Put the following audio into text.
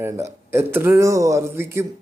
വേണ്ട. എത്ര രൂപ വർദ്ധിക്കും?